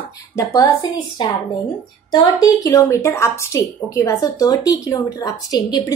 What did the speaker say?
The person is traveling 30 kilometer upstream, ஓகேவா? So 30 kilometre அப்ஸ்ட்ரீம்க்கு எப்படி